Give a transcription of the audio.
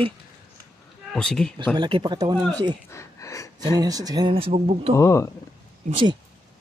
O sige. Mas malaki pa katawan ng MC eh. Sanay na sa bugbog to. Oh. MC.